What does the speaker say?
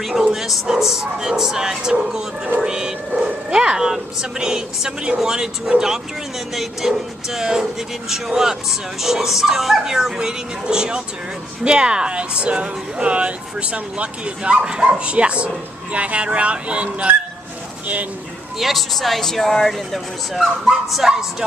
Regalness that's typical of the breed. Yeah. Somebody wanted to adopt her, and then they didn't show up. So she's still here waiting at the shelter. Yeah. So for some lucky adopter, yeah. I had her out in the exercise yard, and there was a mid-sized dog.